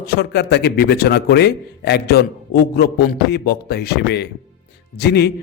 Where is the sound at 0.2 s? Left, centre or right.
Left.